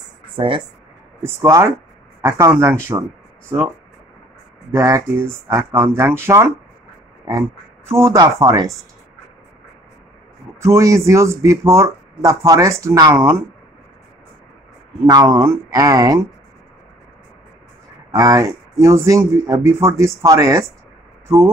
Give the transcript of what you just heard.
Says it's called a conjunction. So that is a conjunction. And through the forest. Through is used before the forest noun and using before this forest through.